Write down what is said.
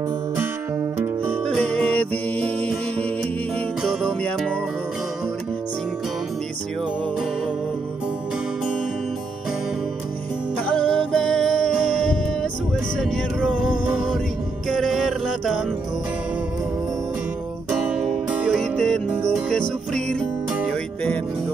Le di todo mi amor sin condición. Tal vez fuese mi error quererla tanto. Y hoy tengo que sufrir, y hoy tengo.